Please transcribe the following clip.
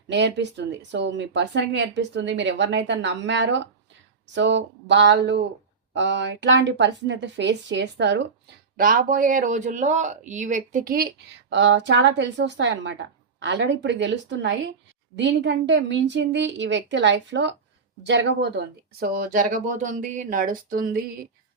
నేర్పిస్తుంది. సో మీ పర్సన్కి నేర్పిస్తుంది. మీరు ఎవరినైతే నమ్మారో సో వాళ్ళు ఇట్లాంటి పరిస్థితిని అయితే ఫేస్ చేస్తారు. రాబోయే రోజుల్లో ఈ వ్యక్తికి చాలా తెలిసి వస్తాయన్నమాట. ఆల్రెడీ ఇప్పుడు తెలుస్తున్నాయి. దీనికంటే మించింది ఈ వ్యక్తి లైఫ్లో జరగబోతోంది. సో జరగబోతుంది, నడుస్తుంది.